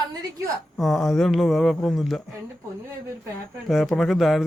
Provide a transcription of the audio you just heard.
വന്നിരിക്കുക. ആ, അതുണ്ടല്ലോ, വേറെ പേപ്പറൊന്നുമില്ല. എന്റെ പൊന്നു ബേബി, ഒരു പേപ്പർ. പേപ്പറിനൊക്കെ ദാരിദ്ര്യം.